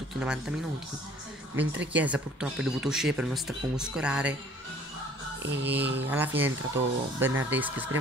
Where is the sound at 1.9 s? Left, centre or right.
Centre.